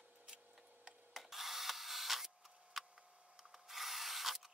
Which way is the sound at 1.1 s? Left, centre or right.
Centre.